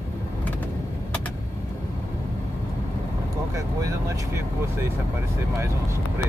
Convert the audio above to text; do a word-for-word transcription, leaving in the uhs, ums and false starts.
Qualquer coisa eu notifico vocês se aparecer mais uma surpresa.